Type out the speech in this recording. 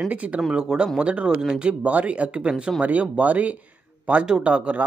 రెండు చిత్రంలో కూడా మొదటి రోజు నుంచి భారీ అక్యుపెన్స్ మరియు భారీ పాజిటివ్ టాక్.